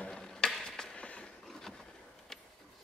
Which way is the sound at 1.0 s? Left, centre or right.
Left.